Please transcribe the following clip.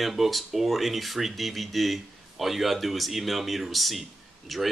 Books or any free DVD. All you gotta do is email me the receipt.